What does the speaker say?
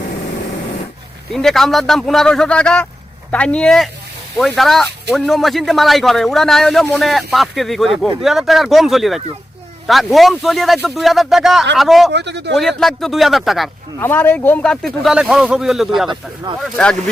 তিনটে কামলার দাম 1500 টাকা। তাই নিয়ে ওই যারা অন্য মেশিনতে মারাই করে ওরা না হলেও মনে 5 কেজি করে গম, 2000 টাকার গম চলিয়ে যাইতো। তা গম চলিয়ে যাইতো 2000 টাকা, আরো করিয়ে লাগতো 2000 টাকার। আমার এই গম কাটতে টোটালে খরচ হবে হলো 2000 টাকা। এক।